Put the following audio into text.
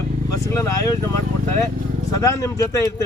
ಬಸ್ಗಳನ್ನು ಆಯೋಜನೆ ಮಾಡಿಕೊಡ್ತಾರೆ. ಸದಾ ನಿಮ್ಮ ಜೊತೆ ಇರ್ತೇವೆ.